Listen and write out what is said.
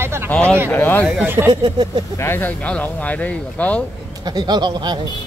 Thôi trời ơi. Để sao nhỏ lọt ngoài đi bà cố. Nhỏ lọt ngoài.